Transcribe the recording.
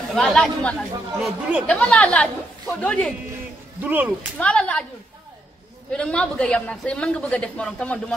Waaw, laajuma la. Non, du loolu. Dama laa laaju ko doo dégg. Du loolu. Maa la laajul. Yow nag maa bëgg a yab nag, mën nga bëgg a def morom te man du ma.